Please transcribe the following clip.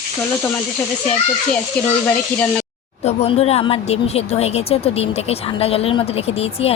চলো তোমাদের সাথে শেয়ার করছি আজকে রবিবারে কী রান্না। তো বন্ধুরা, আমার ডিম সেদ্ধ হয়ে গেছে। তো ডিমটাকে ঠান্ডা জলের মধ্যে রেখে দিয়েছি।